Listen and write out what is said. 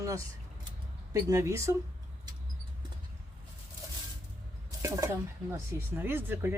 У нас під навісом. От там у нас є навіс для.